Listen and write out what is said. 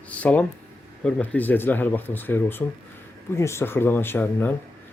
Salam, hörmətli izləyicilər, hər vaxtınız xeyir olsun. Bu gün sizə Xırdalan şəhərindən.